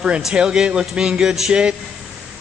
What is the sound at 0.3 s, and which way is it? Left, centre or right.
A man's voice, centre.